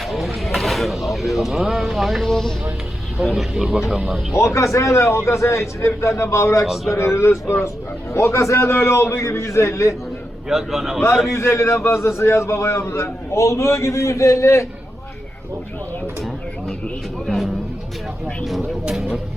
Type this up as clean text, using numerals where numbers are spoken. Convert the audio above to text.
Dur bakalım ne yapacak. O kasaya da, o kasaya içinde bir tane de mavrakçısı var, erili ısparoz. O kasaya da öyle olduğu gibi 150. Yaz bana. Var mı 150'den fazlası, yaz babaya onu da. Olduğu gibi 150. Şunun ucuz. Üç tane toplam var.